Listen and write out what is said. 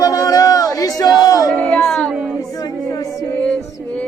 Isho.